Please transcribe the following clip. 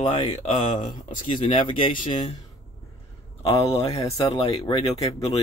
Navigation. All has satellite radio capability.